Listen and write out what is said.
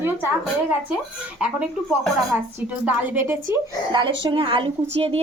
চা হয়ে গেছে, এখন একটু পকোড়া ভাজছি। তো ডাল বেটেছি, ডালের সঙ্গে আলু কুচিয়ে দিয়ে।